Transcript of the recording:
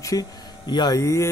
E aí.